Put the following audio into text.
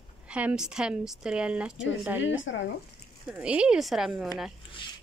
25 25 ሪያል ናቸው እንዳለ። ስራ ነው። ይሄ ስራም ይሆናል።